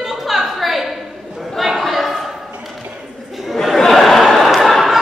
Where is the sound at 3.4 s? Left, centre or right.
Centre.